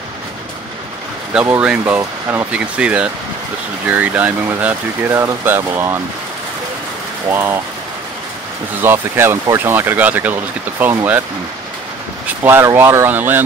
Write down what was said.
Double rainbow. I don't know if you can see that. This is Jerry Diamond with How to Get Out of Babylon. Wow. This is off the cabin porch. I'm not going to go out there because I'll just get the phone wet and splatter water on the lens.